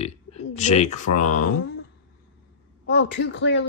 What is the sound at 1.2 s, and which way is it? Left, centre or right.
Speech, left.